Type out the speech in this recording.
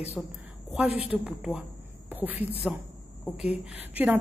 Personne. Crois juste pour toi. Profites-en. Ok? Tu es dans